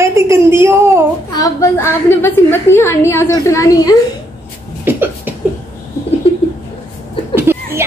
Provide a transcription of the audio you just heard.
इतनी गंदी हो। आपने बस हिम्मत नहीं हारनी, यहाँ से उठना नहीं है।